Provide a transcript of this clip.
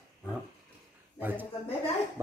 Đó. Đây là không gian bếp đấy.